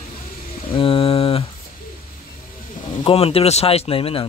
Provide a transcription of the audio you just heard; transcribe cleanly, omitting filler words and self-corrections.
Common tibra size nai mani ang.